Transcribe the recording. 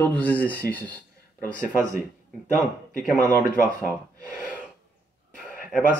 Todos os exercícios para você fazer. Então, o que é a manobra de Valsalva? É basicamente